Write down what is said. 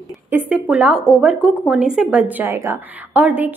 इससे pulao over cook होने से बच जाएगा। और देखिए।